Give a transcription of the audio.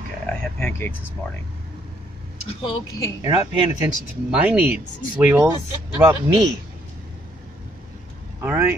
Okay, I had pancakes this morning. Okay. You're not paying attention to my needs, Sweebles. What about me? All right.